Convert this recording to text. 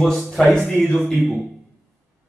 Was thrice the age of Tipu.